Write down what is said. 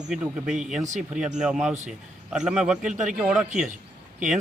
કીધું કે ભાઈ, એનસી ફરિયાદ લેવામાં આવશે. એટલે અમે વકીલ તરીકે ઓળખીએ છીએ કે.